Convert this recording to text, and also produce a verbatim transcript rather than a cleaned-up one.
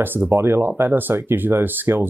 Rest of the body a lot better. So it gives you those skills.